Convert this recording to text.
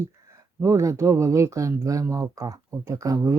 Ну, зато велика емблема ОК. Ось така велика.